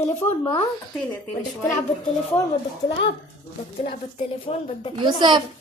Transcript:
التليفون ما؟ اعطيني اعطيني شوي. بدك تلعب بالتليفون، بدك تلعب، بدك تلعب بالتليفون، بدك تلعب. يوسف.